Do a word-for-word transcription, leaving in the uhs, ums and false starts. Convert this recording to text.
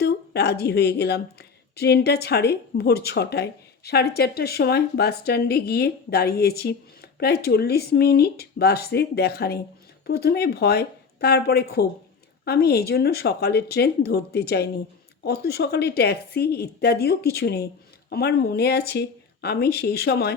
রাজি হয়ে গেলাম। ট্রেনটা ছাড়ে ভোর ছটায়। সাড়ে চারটার সময় বাস স্ট্যান্ডে গিয়ে দাঁড়িয়েছি। প্রায় চল্লিশ মিনিট বাসে দেখা নেই। প্রথমে ভয়, তারপরে ক্ষোভ। আমি এই জন্য সকালের ট্রেন ধরতে চাইনি। অত সকালে ট্যাক্সি ইত্যাদিও কিছু নেই। আমার মনে আছে, আমি সেই সময়।